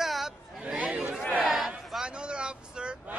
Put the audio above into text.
Grabbed. By another officer.